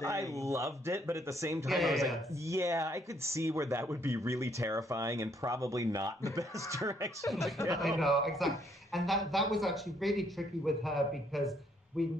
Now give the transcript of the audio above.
I loved it, but at the same time, I was like, yeah, I could see where that would be really terrifying and probably not the best direction to go. I know, exactly. And that was actually really tricky with her because we